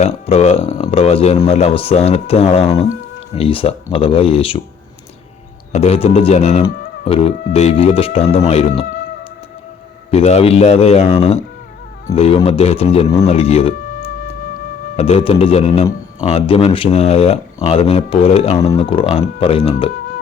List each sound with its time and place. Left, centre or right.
0.0 s a man's voice: left
5.7 s a man's voice: left
10.1 s a man's voice: left
14.9 s a man's voice: left